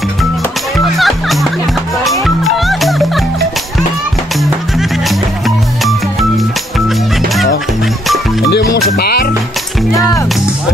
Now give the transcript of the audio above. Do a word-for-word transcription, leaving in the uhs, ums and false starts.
Oh. Hindi mo separ?